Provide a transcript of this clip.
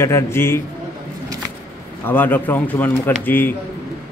চ্যাটার্জি, আবার ডক্টর অংশুমান মুখার্জি।